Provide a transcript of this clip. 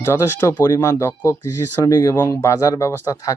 যথেষ্ট পরিমাণ দক্ষ কৃষি শ্রমিক এবং বাজার ব্যবস্থা।